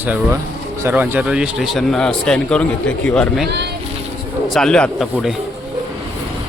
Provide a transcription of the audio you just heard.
सर्वांच्या registration scan करून घेतले QRने. चाललो आहे आत्ता पुढे.